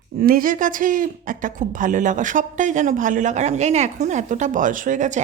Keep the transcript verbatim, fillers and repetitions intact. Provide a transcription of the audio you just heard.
নিজের কাছেই একটা খুব ভালো লাগা, সবটাই যেন ভালো লাগার। আমি জানি না এখন এতটা বয়স হয়ে গেছে।